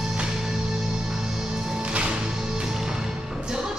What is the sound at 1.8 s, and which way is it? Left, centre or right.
Music, right.